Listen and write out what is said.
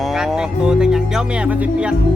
การแต่งตัวแต่งหยังเดี๋ยวแม่มันจะเปลี่ยน